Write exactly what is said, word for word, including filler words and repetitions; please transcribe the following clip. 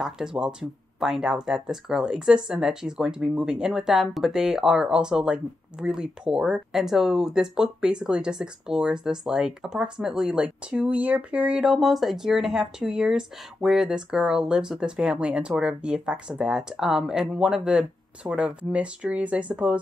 Shocked as well to find out that this girl exists and that she's going to be moving in with them, but they are also like really poor. And so this book basically just explores this like approximately like two year period, almost a year and a half, two years, where this girl lives with this family and sort of the effects of that. Um, and one of the sort of mysteries, I suppose,